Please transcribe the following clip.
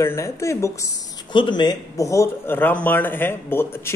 करना है, तो ये बुक्स खुद में बहुत रामबाण है, बहुत अच्छी।